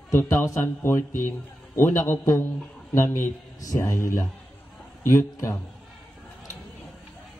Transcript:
2014, una ko pong na-meet si Ayla. Youth Camp.